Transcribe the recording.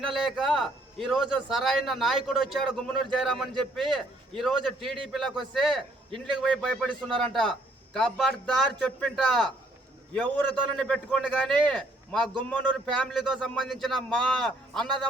లేక ఈరోజు సరైన నాయకుడు వచ్చాడు గుమ్మనూరు జయరామ్ అని చెప్పి ఈరోజు టీడీపీలోకి వస్తే ఇంట్లోకి పోయి భయపడిస్తున్నారంట. కబర్దార్ చెప్పింట, ఎవరితోనని పెట్టుకోండి కానీ మా గుమ్మనూరు ఫ్యామిలీతో సంబంధించిన మా అన్నదమ్ములు.